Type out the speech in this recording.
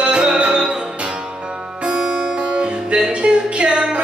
Then you can.